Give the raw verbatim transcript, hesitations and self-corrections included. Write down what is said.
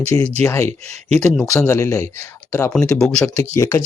जी आहे इथे नुकसान झालेले आहे. तर आपण इथे बघू शकतो की एकाच.